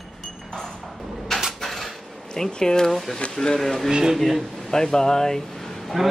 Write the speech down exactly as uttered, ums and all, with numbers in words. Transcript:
Thank you. Teşekkürler abi. Bye bye.